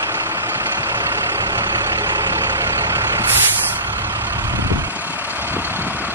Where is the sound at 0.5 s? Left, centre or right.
Right.